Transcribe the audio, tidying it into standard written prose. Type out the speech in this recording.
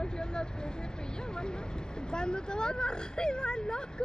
Haciendo al principio y ya, más no. Cuando te vas arriba, loco.